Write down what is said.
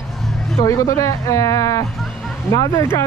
ということで、なぜか。